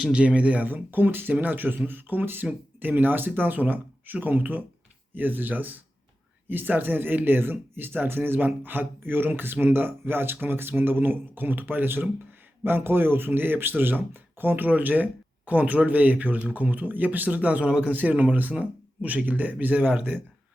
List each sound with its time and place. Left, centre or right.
0.1 s speech: right